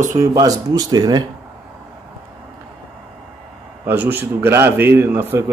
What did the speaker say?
Possui o Bass Booster, né? O ajuste do grave aí na frequência.